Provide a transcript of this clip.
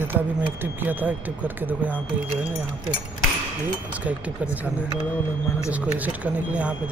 था अभी मैं एक्टिव किया था, एक्टिव करके देखो यहाँ पे जो है ना, यहाँ पे ये इसका एक्टिव का निशान है। बड़ा वाला माइनस इसको रीसेट करने के लिए यहाँ पे।